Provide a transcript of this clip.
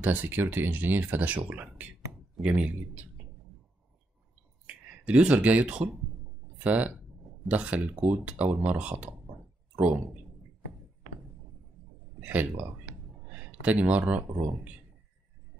Security engineer، فده شغلك. جميل جدا. ال user جاي يدخل، فدخل الكود أول مرة خطأ، wrong، حلو أوي. تاني مرة wrong.